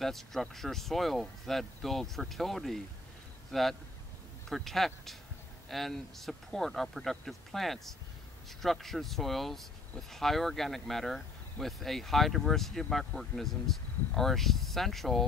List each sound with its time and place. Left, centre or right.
0.0 s speech: centre